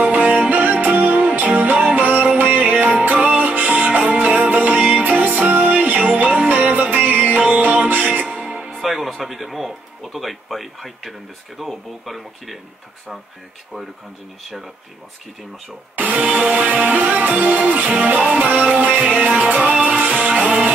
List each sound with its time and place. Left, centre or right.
0.0 s music: right
8.1 s speech: right; by 12.5 s centre
16.0 s music: right
16.3 s music: centre